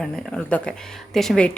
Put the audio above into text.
ഇതൊക്കെ അത്യാവശ്യം വെയിറ്റ്.